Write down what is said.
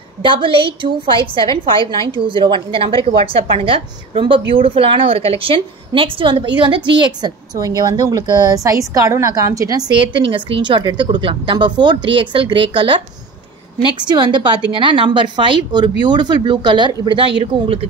8825759201 இந்த நம்பருக்கு வாட்ஸ்அப் பண்ணுங்கள். ரொம்ப பியூட்டிஃபுல்லான ஒரு கலெக்ஷன். நெக்ஸ்ட் வந்து இது வந்து 3XL. So இங்கே வந்து உங்களுக்கு சைஸ் கார்டும் நான் காமிச்சிட்டேன், சேர்த்து நீங்கள் ஸ்க்ரீன்ஷாட் எடுத்து கொடுக்கலாம். Number 4 3XL grey colour. Next வந்து பார்த்தீங்கன்னா நம்பர் 5 ஒரு beautiful blue colour. இப்படி தான் இருக்கும் உங்களுக்கு.